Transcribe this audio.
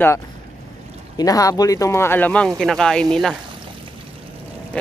Hinahabol itong mga alamang kinakain nila.